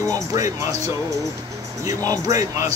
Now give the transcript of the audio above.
You won't break my soul. You won't break my